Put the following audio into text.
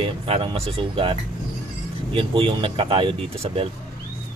Parang masusugat. Yun po yung nagkakayod dito sa belt.